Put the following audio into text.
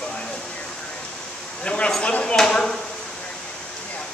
And then we're going to flip them over.